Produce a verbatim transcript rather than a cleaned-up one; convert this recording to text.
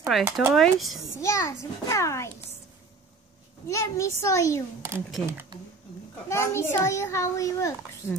Surprise toys. Yeah, surprise. Let me show you. Okay. Let me show you how it works.